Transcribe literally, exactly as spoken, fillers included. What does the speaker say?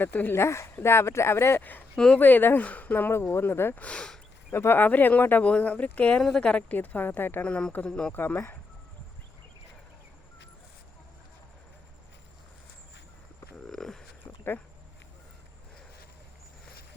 ഇല്ല. ഇത് അവർ അവരെ മൂവ് ചെയ്താണ് നമ്മൾ പോകുന്നത്. അപ്പോൾ അവരെങ്ങോട്ടാണ് പോകുന്നത്, അവർ കയറുന്നത് കറക്റ്റ് ഏത് ഭാഗത്തായിട്ടാണ് നമുക്കൊന്ന് നോക്കാമേ. നോക്കട്ടെ.